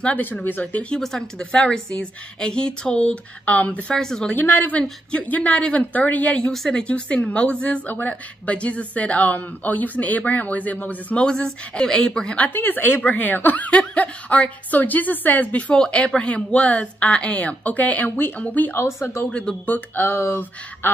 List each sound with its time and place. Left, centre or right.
0.0 s speech: left
0.8 s speech: centre; by 3.8 s left
3.9 s speech: centre
4.3 s speech: left
5.1 s a woman's voice: left
11.2 s speech: centre
12.5 s a woman's voice: left
15.7 s a woman's voice: centre
18.7 s speech: left
19.6 s a woman's voice: left
20.1 s speech: left